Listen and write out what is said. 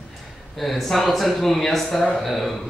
Samo centrum miasta.